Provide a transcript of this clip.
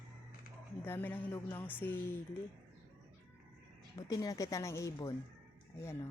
Ang dami ng hinog ng sili. Buti na nakita ng ibon. Ayan oh.